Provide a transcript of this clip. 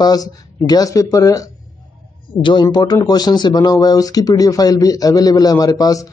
पास gas paper जो important question से बना हुआ है उसकी PDF file भी अवेलेबल है हमारे पास।